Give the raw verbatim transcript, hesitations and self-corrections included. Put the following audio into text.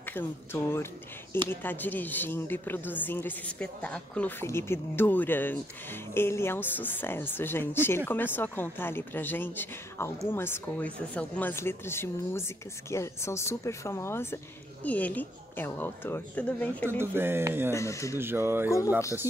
Cantor, ele está dirigindo e produzindo esse espetáculo, Felipe Duran. Ele é um sucesso, gente. Ele começou a contar ali pra gente algumas coisas, algumas letras de músicas que são super famosas e ele é o autor. Tudo bem, Felipe? Tudo bem, Ana, tudo jóia. Olá, Como que